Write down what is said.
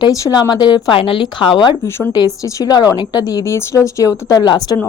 এটাই ছিল আমাদের ফাইনালি খাওয়ার, ভীষণ টেস্টি ছিল আর অনেকটা দিয়ে দিয়েছিল যেহেতু তার লাস্টে।